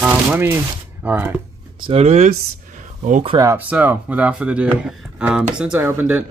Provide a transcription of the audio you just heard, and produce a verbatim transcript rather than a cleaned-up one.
Um, let me, all right. So this, oh crap. So without further ado, um, since I opened it,